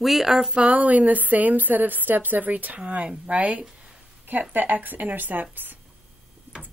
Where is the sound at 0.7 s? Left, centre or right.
Right.